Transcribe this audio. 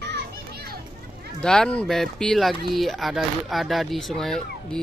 Dan Bepi lagi ada di sungai di.